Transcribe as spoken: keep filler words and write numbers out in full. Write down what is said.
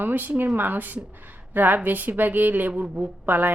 ময়মনসিংহের মানুষরা বেশিরভাগই লেবুর বুক পালায়।